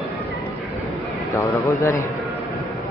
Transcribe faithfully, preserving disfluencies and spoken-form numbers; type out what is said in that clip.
Ciao, Ragozari.